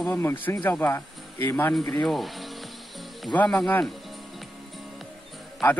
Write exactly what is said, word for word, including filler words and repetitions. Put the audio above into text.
Mungsing jaba eman grio uamangan.